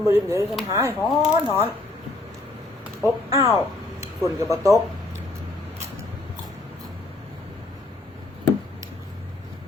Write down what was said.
บ่ได้เดี๋ยวทำหาย ฮ้อน ฮ้อน อบอ้าว ฝนก็บ่ตก